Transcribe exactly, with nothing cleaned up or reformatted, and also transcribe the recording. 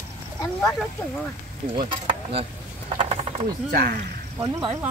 Em nuốt nó chửi không à? Ui, này. Ui chà. Còn như vậy.